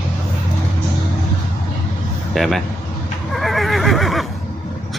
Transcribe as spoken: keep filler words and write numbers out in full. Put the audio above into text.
ใช่ไหม